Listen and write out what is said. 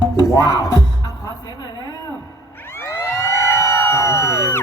ว้าว อ่ะขอเสียงหน่อยแล้ว โอเค